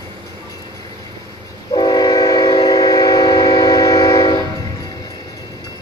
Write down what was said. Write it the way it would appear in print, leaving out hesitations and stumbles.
(no speech)